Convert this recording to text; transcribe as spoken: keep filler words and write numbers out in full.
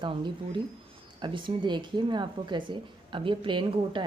बताऊंगी पूरी। अब इसमें देखिए मैं आपको कैसे, अब ये प्लेन गोटा।